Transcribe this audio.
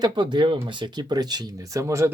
Подивимось, які причини. Це може.